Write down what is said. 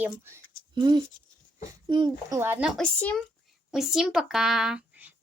Ладно, усім пока.